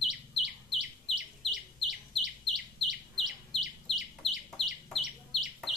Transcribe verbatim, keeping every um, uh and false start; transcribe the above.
(no speech)